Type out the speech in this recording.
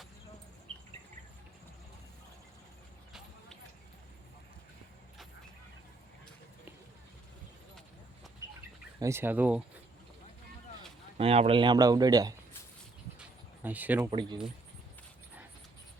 અચ્છા, તો અહીંયા આપણે લેમડા ઉડાડ્યા, અહીં શેરું પડી ગયું.